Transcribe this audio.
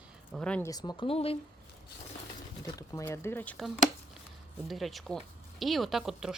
В гранді смокнули. Де тут моя дирочка? В дирочку. І отак от трошки.